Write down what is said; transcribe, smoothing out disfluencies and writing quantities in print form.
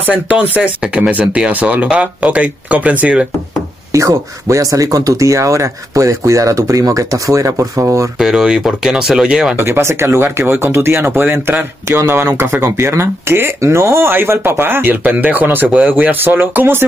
Entonces? Es que me sentía solo. Ah, ok, comprensible. Hijo, voy a salir con tu tía ahora. ¿Puedes cuidar a tu primo que está afuera, por favor? Pero ¿y por qué no se lo llevan? Lo que pasa es que al lugar que voy con tu tía no puede entrar. ¿Qué onda, van a un café con pierna? ¿Qué? No, ahí va el papá. ¿Y el pendejo no se puede cuidar solo? ¿Cómo se